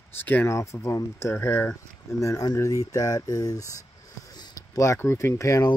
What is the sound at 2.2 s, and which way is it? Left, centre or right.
Speech, left.